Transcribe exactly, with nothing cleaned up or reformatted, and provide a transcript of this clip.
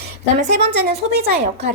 그 다음에 세 번째는 소비자의 역할.